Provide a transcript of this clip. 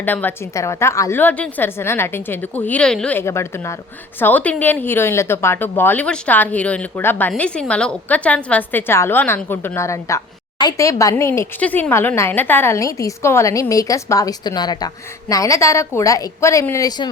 వచ్చిన తర్వాత అల్లు అర్జున్ సరసన నటించేందుకు హీరోయిన్లు ఎగబడుతున్నారు. సౌత్ ఇండియన్ హీరోయిన్లతో పాటు బాలీవుడ్ స్టార్ హీరోయిన్లు కూడా బన్నీ సినిమాలో ఒక్క ఛాన్స్ వస్తే చాలు అని అనుకుంటున్నారంట. అయితే బన్నీ నెక్స్ట్ సినిమాలో నయనతారని తీసుకోవాలని మేకర్స్ భావిస్తున్నారట. నయనతార కూడా ఎక్కువ రెమ్యునరేషన్.